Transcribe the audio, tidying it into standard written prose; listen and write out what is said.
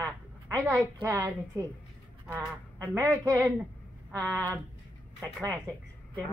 I like, let's see, American, the classics.